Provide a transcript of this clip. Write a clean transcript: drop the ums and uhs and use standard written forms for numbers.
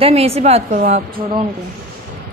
मेरे से बात करो, आप छोड़ो उनको।